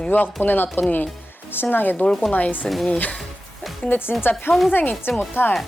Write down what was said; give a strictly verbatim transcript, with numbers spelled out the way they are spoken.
유학 보내놨더니 신나게 놀고나 있으니. 근데 진짜 평생 잊지 못할.